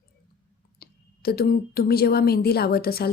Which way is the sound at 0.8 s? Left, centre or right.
Left.